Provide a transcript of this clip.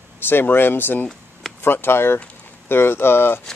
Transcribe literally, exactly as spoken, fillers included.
Same rims and front tire. They're uh,